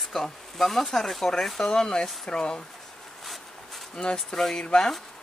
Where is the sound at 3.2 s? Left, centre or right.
Centre.